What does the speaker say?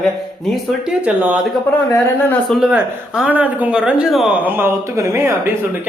நீ சொல்லிட்டே செல்லம், அதுக்கப்புறம் வேற என்ன நான் சொல்லுவேன், ஆனா அதுக்கு உங்க ரஞ்சிதம் அம்மா ஒத்துக்கணுமே அப்படின்னு சொல்லிட்டு.